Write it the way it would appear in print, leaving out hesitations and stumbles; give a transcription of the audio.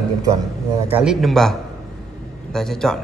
Điểm chuẩn là calib number. Chúng ta sẽ chọn.